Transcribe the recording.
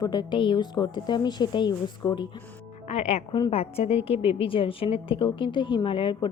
প্রোডাক্টটা ইউজ করতে, তো আমি সেটা ইউজ করি। আর এখন বাচ্চাদেরকে বেবি জনসনের থেকেও কিন্তু হিমালয়ের।